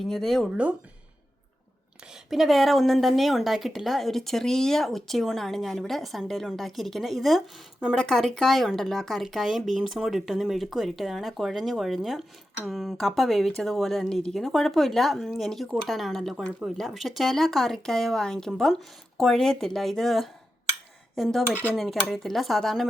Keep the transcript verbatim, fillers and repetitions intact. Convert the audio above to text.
കഴിഞ്ഞതേ ഉള്ളൂ. പിന്നെ വേറെ ഒന്നും തന്നെ ഉണ്ടാക്കിയിട്ടില്ല. ഒരു ചെറിയ ഉച്ചയൂണാണ് ഞാനിവിടെ സൺഡേയിൽ ഉണ്ടാക്കിയിരിക്കുന്നത്. ഇത് നമ്മുടെ കറിക്കായ ഉണ്ടല്ലോ, ആ കറിക്കായയും ബീൻസും കൂടി ഇട്ടൊന്ന് മെഴുക്ക് പുരട്ടിയതാണ്. കുഴഞ്ഞ് കുഴഞ്ഞ് കപ്പ വേവിച്ചതുപോലെ തന്നെ ഇരിക്കുന്നു. കുഴപ്പമില്ല, എനിക്ക് കൂട്ടാനാണല്ലോ, കുഴപ്പമില്ല. പക്ഷെ ചില കറിക്കായ വാങ്ങിക്കുമ്പം കുഴയത്തില്ല. ഇത് എന്തോ പറ്റിയെന്ന് എനിക്കറിയത്തില്ല. സാധാരണ.